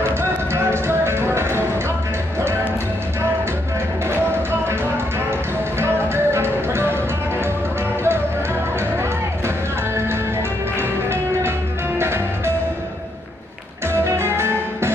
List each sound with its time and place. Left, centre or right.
0.2 s music: right
5.8 s music: right
10.8 s music: right
14.1 s music: right